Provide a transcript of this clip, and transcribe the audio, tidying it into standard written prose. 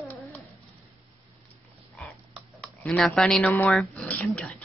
You're not funny no more? I'm done.